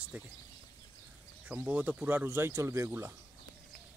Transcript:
থেকে। সম্ভবত পুরা রোজাই চলবে এগুলা।